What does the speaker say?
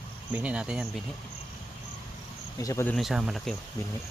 Binhi natin yan, binhi. Isa pa doon isa malaki oh, binhi.